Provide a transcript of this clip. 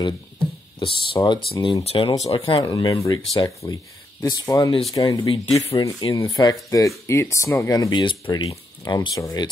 The sides and the internals, I can't remember exactly. This one is going to be different in the fact that it's not going to be as pretty. I'm sorry, it's